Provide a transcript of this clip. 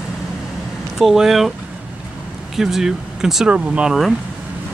Full layout gives you considerable amount of room.